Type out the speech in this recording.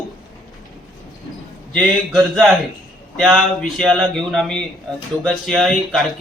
जे गरजा आहेत त्या विषयाला घेऊन आम्ही दोघांच्याही.